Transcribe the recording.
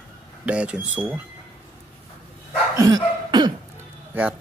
Đề chuyển số. Gạt.